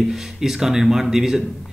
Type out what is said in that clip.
इसका निर्माण देवी।